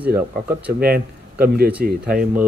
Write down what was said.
Di động cao cấp.vn cần địa chỉ thay mới.